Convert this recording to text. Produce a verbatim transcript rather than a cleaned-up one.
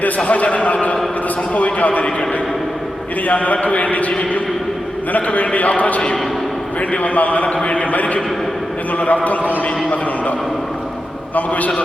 എന്റെ സഹജനങ്ങൾക്ക് ഇത് സംഭവിക്കാതിരിക്കട്ടെ. ഇനി ഞാൻ നിനക്ക് വേണ്ടി ജീവിക്കും, നിനക്ക് വേണ്ടി യാത്ര ചെയ്യും, വേണ്ടി വന്നാൽ നിനക്ക് വേണ്ടി മരിക്കും എന്നുള്ളൊരർത്ഥം കൂടി അതിനുണ്ട്. നമുക്ക് വിശുദ്ധ.